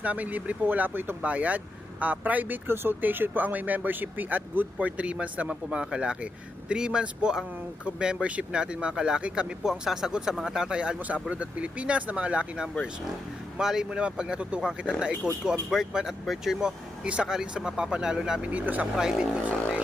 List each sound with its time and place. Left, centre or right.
0.0 s speech: right
18.9 s speech: centre